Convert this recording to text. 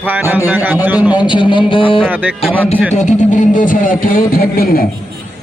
Final দেখার জন্য মঞ্চের মধ্যে আপনারা দেখতে পাচ্ছেন। অতিথিবৃন্দ ছাড়া কেউ থাকবেন না।